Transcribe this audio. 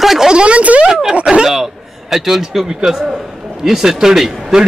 Like old woman to you? No, I told you because you said 30.